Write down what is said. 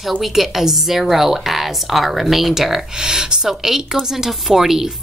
Until we get a 0 as our remainder. So 8 goes into 40.